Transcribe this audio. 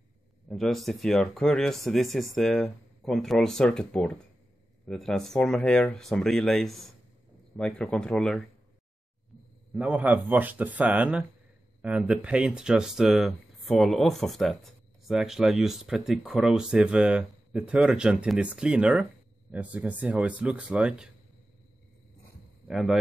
And just if you are curious, this is the control circuit board. The transformer here, some relays, microcontroller. Now I have washed the fan and the paint just fall off of that. So actually I've used pretty corrosive detergent in this cleaner. As you can see how it looks like. And I